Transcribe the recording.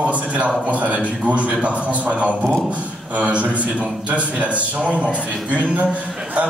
C'était la rencontre avec Hugo, joué par François Nambot. Je lui fais donc deux fellations, il m'en fait une. Un